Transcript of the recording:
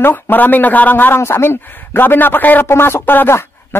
No, maraming nagharang-harang sa amin. Grabe, napakahirap pumasok talaga.